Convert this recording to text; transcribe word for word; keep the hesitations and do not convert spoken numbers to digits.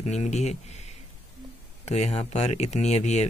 इतनी मिली है, तो यहाँ पर इतनी अभी।